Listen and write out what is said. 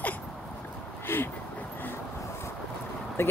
Look